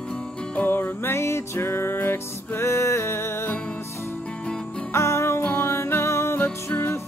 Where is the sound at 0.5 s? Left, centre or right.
Left.